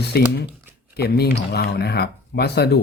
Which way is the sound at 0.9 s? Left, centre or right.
Left.